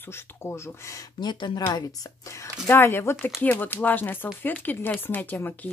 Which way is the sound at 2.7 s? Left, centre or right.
Left.